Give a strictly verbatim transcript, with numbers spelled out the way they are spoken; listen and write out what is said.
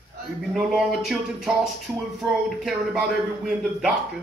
We be no longer children tossed to and fro, carried about every wind of doctrine.